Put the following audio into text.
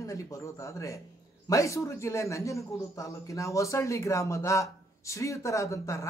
ಬರೋದಾದರೆ ಮೈಸೂರು ಜಿಲ್ಲೆ ನಂಜನಗೂಡು ತಾಲೂಕಿನ ಹೊಸಳ್ಳಿ ಗ್ರಾಮದ ಶ್ರೀಯುತರಾದಂಥ.